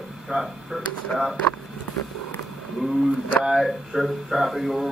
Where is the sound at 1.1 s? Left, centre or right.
Centre.